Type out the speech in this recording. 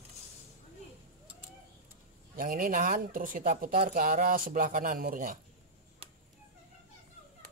Yang ini nahan, terus kita putar ke arah sebelah kanan murnya.